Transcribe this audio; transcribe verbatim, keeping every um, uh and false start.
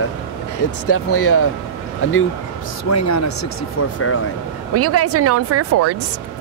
It's definitely a, a new swing on a sixty-four Fairlane. Well, you guys are known for your Fords.